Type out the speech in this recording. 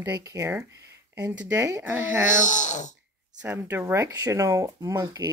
Daycare, and today I have some directional monkey.